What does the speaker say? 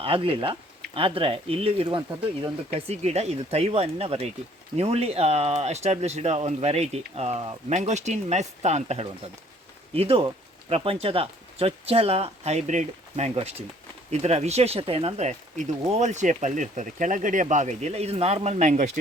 ಆಗಲಿಲ್ಲ. ಆದರೆ ಇಲ್ಲಿ ಇರುವಂಥದ್ದು ಇದೊಂದು ಕಸಿ ಗಿಡ. ಇದು ತೈವಾನಿನ variety, newly established ಒಂದು ವೆರೈಟಿ, ಮ್ಯಾಂಗೋಸ್ಟೀನ್ ಮೆಸ್ತಾ ಅಂತ ಹೇಳುವಂಥದ್ದು. ಇದು ಪ್ರಪಂಚದ ಚೊಚ್ಚಲ ಹೈಬ್ರಿಡ್ ಮ್ಯಾಂಗೋಸ್ಟೀನ್. ಇದರ ವಿಶೇಷತೆ ಏನಂದರೆ, ಇದು ಓವಲ್ ಶೇಪಲ್ಲಿ ಇರ್ತದೆ. ಕೆಳಗಡೆಯ ಭಾಗ ಇದೆಯಲ್ಲ, ಇದು ನಾರ್ಮಲ್ ಮ್ಯಾಂಗೋಸ್ಟೀನ್.